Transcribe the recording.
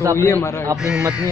तो ये हमारा अपनी हिम्मत नहीं।